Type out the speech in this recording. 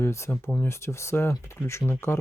Повністю все, підключена карта.